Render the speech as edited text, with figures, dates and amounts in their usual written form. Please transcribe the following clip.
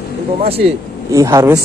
Informasi. Ih, harus.